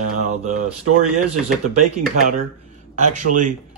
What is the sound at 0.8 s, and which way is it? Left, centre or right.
Speech, right.